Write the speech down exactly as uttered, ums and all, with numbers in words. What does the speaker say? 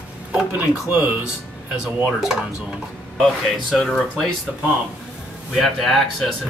Open and close as the water turns on. Okay, so to replace the pump, we have to access it.